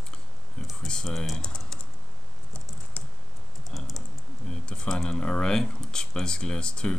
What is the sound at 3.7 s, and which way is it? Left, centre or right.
Typing, centre.